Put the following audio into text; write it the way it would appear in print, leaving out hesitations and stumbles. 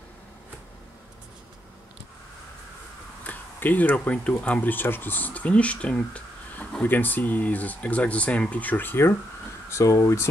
Okay, 0.2 amp discharge is finished, and we can see exactly the same picture here. So it